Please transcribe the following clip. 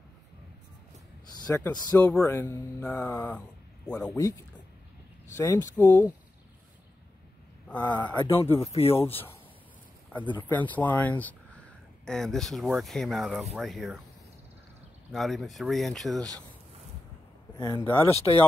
Second silver in, what, a week? Same school. I don't do the fields. I do the fence lines. And this is where it came out of, right here. Not even 3 inches. And I just stay off.